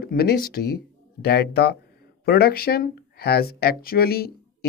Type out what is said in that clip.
Ministry that the production has actually.